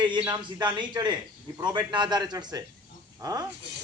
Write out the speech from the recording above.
એ નામ સીધા નહીં ચડે, એ પ્રોબેટના આધારે ચડશે. હા.